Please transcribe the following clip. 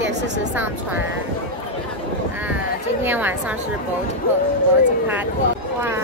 点40上船。啊，今天晚上是 boat party。哇。